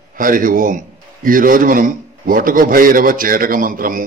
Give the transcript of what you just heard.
హరి ఓం. ఈరోజు మనం వటుక భైరవ చేటక మంత్రము.